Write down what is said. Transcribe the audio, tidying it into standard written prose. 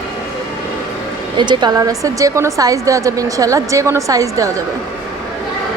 এই যে কালার আছে, যে কোনো সাইজ দেওয়া যাবে ইনশাল্লাহ, যে কোনো সাইজ দেওয়া যাবে।